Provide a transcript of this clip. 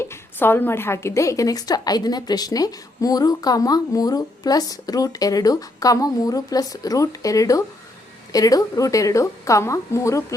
Solve ಮಾಡಿ ಹಾಕಿದ್ದೆ. ಈಗ ನೆಕ್ಸ್ಟ್ ಐದನೇ ಪ್ರಶ್ನೆ, 3 comma 3 plus root 2 comma 3 plus root 2 2 root 2 comma 3.